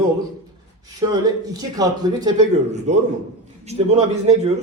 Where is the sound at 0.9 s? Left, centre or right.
Centre.